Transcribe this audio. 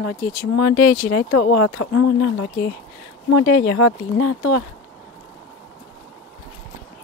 Los ces tsis muaj dej tsis laib tuaj ua, thaum muaj nag los ces muaj dej ces ho tiv nag tuaj.